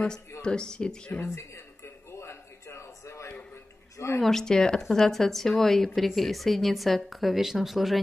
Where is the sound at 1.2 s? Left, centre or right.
Left.